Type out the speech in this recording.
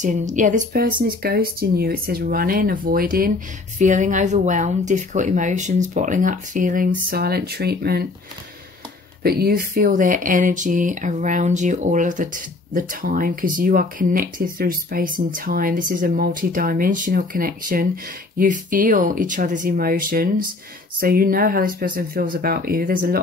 Yeah, this person is ghosting you. It says running, avoiding, feeling overwhelmed, difficult emotions, bottling up feelings, silent treatment. But you feel their energy around you all of the time because you are connected through space and time. This is a multi-dimensional connection. You feel each other's emotions, so you know how this person feels about you. There's a lot.